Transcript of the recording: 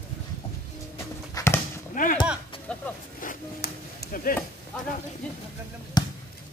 Nah.